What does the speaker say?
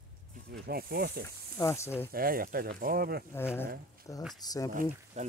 Do João Foster. Ah, sei. É, e a pé de abóbora. É, tá sempre. Tá.